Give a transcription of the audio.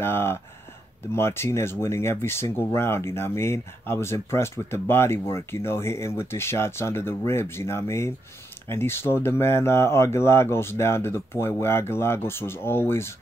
The Martinez winning every single round, you know what I mean? I was impressed with the body work, you know, hitting with the shots under the ribs, you know what I mean? And he slowed the man Argilagos down to the point where Argilagos was always